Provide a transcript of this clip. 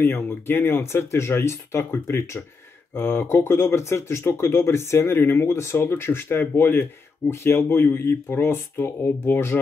Genijalan crtež, a isto tako i priča. Koliko je dobar crtež, toliko je dobar i scenarij, ne mogu da se odlučim šta je bolje u Hellboyu i prosto obožavam.